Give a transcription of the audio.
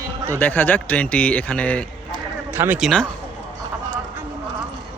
তো দেখা যাক ট্রেনটি এখানে থামে কিনা।